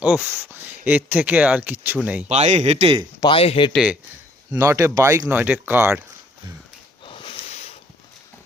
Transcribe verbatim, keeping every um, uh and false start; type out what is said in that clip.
ওফ, এর থেকে আর কিচ্ছু নেই। পায়ে হেঁটে। পায়ে হেঁটে, not a bike, not a car.